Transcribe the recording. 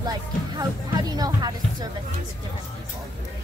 Like, how do you know how to service the different people?